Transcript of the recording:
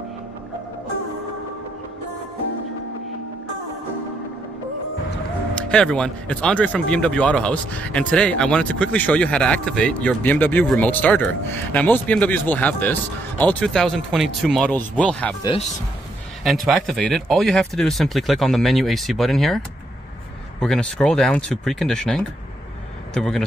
Hey everyone, it's Andre from BMW Autohaus, and today I wanted to quickly show you how to activate your BMW remote starter. Now most BMWs will have this, all 2022 models will have this, and to activate it, all you have to do is simply click on the menu AC button here. We're going to scroll down to preconditioning, then we're going to